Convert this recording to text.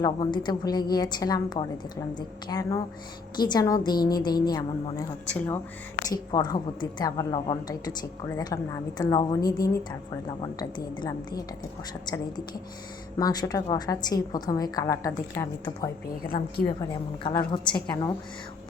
লবণ দিতে ভুলে গিয়েছিলাম, পরে দেখলাম যে কেন কি যেন দেইনি দেইনি এমন মনে হচ্ছিল। ঠিক পরবর্তীতে আবার লবণটা একটু চেক করে দেখলাম, না আমি তো লবণই দিইনি। তারপরে লবণটা দিয়ে দিলাম, দিয়ে এটাকে কষাচ্ছি। আর এইদিকে মাংসটা কষাচ্ছি, প্রথমে কালারটা দেখে আমি তো ভয় পেয়ে গেলাম, কী ব্যাপার এমন কালার হচ্ছে কেন।